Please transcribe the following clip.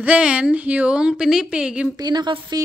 Then, yung pinipig, yung pinaka